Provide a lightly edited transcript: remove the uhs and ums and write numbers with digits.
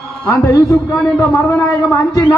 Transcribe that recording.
அந்த யூசுப் கான் என்ற மருதநாயகம் 5.